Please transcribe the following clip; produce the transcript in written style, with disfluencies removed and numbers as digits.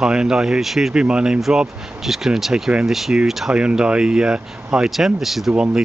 Hyundai here at Shrewsbury. My name's Rob. Just going to take you around this used Hyundai i10. This is the 1 litre.